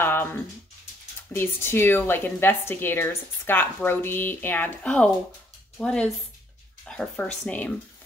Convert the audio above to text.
These two like investigators, Scott Brody and, oh, what is her first name?